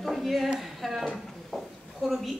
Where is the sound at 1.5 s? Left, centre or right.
Centre.